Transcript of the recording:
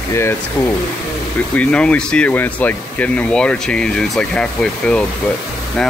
Yeah, it's cool. We normally see it when it's like getting a water change and it's like halfway filled, but now